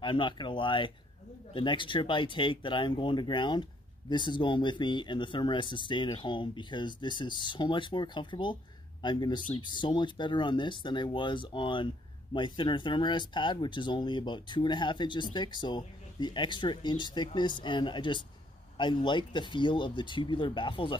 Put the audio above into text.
I'm not gonna lie, the next trip I take that I'm going to ground, this is going with me, and the Thermarest is staying at home because this is so much more comfortable. I'm gonna sleep so much better on this than I was on my thinner Thermarest pad, which is only about 2.5 inches thick. So the extra inch thickness, and I like the feel of the tubular baffles.